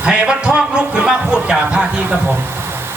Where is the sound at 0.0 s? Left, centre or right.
Right.